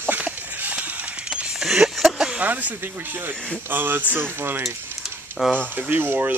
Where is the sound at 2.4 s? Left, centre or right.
Right.